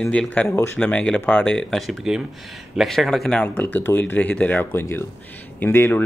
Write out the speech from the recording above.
ഇന്ത്യയിൽ കരകൗശല മേഖല പാടെ നശിപ്പിക്കുകയും ലക്ഷക്കണക്കിന് ആളുകൾക്ക് തൊഴിൽ രഹിതരാക്കുകയും ചെയ്തു. ഇന്ത്യയിലുള്ള.